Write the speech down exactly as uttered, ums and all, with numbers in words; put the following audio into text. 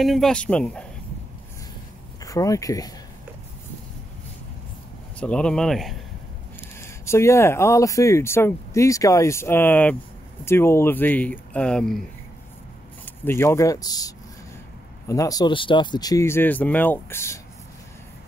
Investment. Crikey. It's a lot of money. So yeah, Arla Food. So these guys uh, do all of the um, the yogurts and that sort of stuff, the cheeses, the milks.